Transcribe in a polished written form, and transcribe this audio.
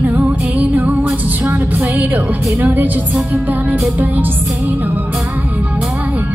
No, ain't no what you trying to play though. You know that you're talking about me, but you just say no. Lying, lying.